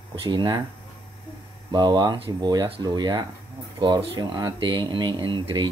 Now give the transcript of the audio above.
Kusina, bawang, sibuyas, luya, of course, yung ating main ingredient.